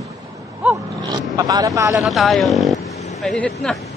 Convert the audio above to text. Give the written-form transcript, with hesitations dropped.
Oh, papala-pala na tayo. Mainit na.